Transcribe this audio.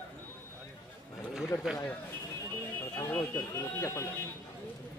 మాట్లాడతారు ఆయన. మన సంఘంలో వచ్చాడు, మీరు వచ్చి చెప్పండి.